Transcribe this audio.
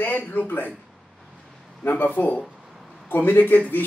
End look like? Number four, communicate vision.